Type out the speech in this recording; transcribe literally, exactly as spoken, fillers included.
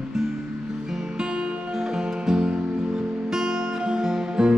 (no speech)